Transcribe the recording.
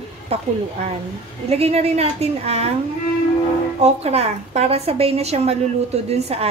Pakuluan. Ilagay na rin natin ang okra para sabay na siyang maluluto dun sa